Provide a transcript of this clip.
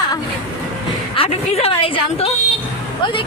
আপনি পিজা বাড়ি যান তো। ওই।